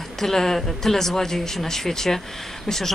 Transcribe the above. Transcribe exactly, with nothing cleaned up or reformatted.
Tyle, tyle zła dzieje się na świecie. Myślę, że